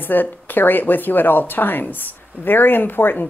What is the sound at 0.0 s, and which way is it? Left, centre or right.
Speech, left.